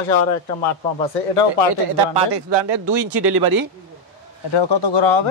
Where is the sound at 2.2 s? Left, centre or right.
Right.